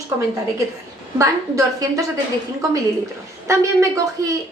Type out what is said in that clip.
Os comentaré qué tal. Van 275 mililitros. También me cogí